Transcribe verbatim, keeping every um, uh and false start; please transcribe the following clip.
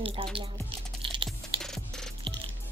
Go now.